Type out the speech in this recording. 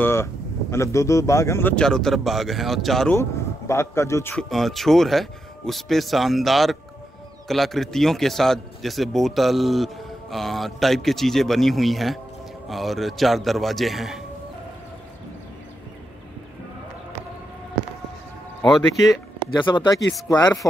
मतलब दो दो बाग है, मतलब चारों तरफ बाग है, और चारों बाग का जो छोर है उस पे शानदार कलाकृतियों के साथ जैसे बोतल टाइप के चीज़ें बनी हुई हैं और चार दरवाजे हैं। और देखिए जैसा बताया कि स्क्वायर।